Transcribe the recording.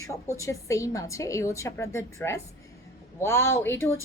সব হচ্ছে সেম আছে। এই হচ্ছে আপনাদের ড্রেস। ওয়াও, এটা হচ্ছে।